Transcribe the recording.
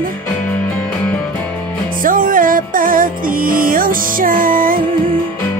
Soar above the ocean.